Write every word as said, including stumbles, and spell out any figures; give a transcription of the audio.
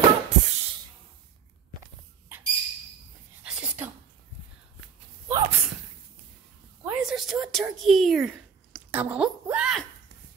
Let's just go. What? Why is there still a turkey here? Ah!